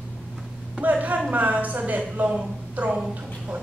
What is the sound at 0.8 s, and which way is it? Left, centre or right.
A woman's voice, right.